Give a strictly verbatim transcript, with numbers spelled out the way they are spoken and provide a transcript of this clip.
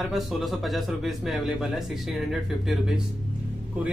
हमारे पास सोलह सौ पचास रुपीज़ में अवेलेबल है, sixteen hundred fifty rupees. Courier.